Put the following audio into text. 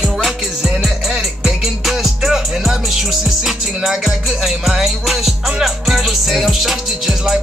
Rockets in the attic, they getting dusty. And I've been shooting since 16 and I got good aim, I ain't rushed. People say I'm shiesty just like.